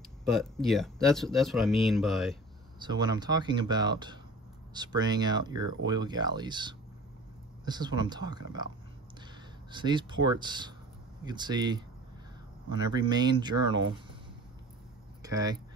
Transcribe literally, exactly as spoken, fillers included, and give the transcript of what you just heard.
But yeah, that's, that's what I mean by, so when I'm talking about spraying out your oil galleys, this is what I'm talking about. So these ports, you can see on every main journal, okay?